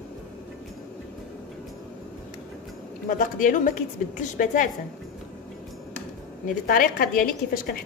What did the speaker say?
المذاق ديالو ما كيتبدلش بتاتا. يعني هذه الطريقة ديالي كيفاش.